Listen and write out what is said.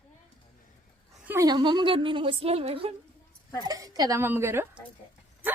మా అమ్మమ్మ గారు, నేను ముసలి కదా అమ్మమ్మ గారు.